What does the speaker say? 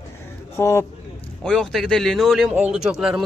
Xo'p, oyoqdagida linoleum, oldi choklarimiz.